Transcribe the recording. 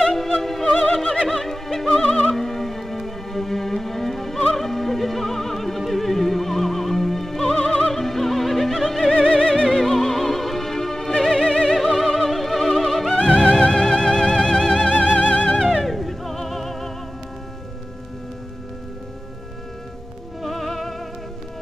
Non poco dimentica, forse di gelosia, forse di gelosia, io rapita.